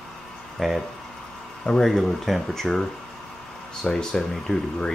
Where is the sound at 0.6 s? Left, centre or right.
Centre.